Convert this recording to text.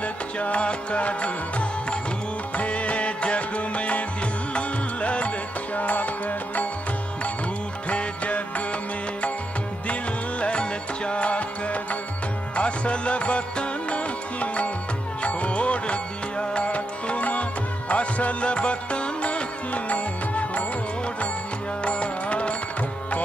ललचा कर, झूठे जग में दिल ललचा कर, झूठे जग में दिल ललचा कर, असल वतन क्यों छोड़ दिया तुम, असल वतन क्यों छोड़ दिया।